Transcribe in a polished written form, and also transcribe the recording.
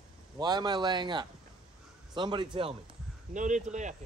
Why am I laying up? Somebody tell me. No need to lay up.